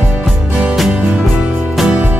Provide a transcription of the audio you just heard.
(no speech)